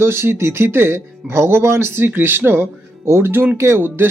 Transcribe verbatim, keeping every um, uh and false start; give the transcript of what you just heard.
একাদশী তিথিতে ভগবান শ্রীকৃষ্ণ অর্জুনকে উদ্দেশ্য।